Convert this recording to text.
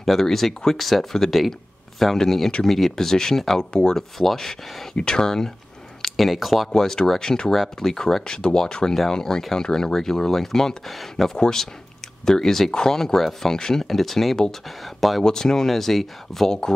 Now there is a quick set for the date found in the intermediate position, outboard of flush. You turn in a clockwise direction to rapidly correct should the watch run down or encounter an irregular length month. Now, of course, there is a chronograph function, and it's enabled by what's known as a Valk.